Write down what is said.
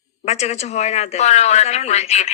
বাচ্চা কাচ্চা হয় না দেয়। পরে ওরা কারণে? ডিভোর্স দিয়ে।